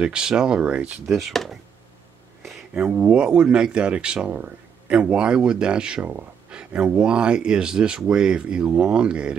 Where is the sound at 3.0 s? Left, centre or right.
Centre.